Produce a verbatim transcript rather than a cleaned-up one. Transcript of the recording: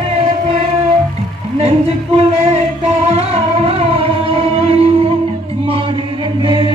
நெஞ்சுக்குள்ளே காயும் மாடு ரெண்டு.